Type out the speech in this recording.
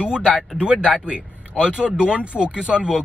Do it that way. Also, don't focus on work.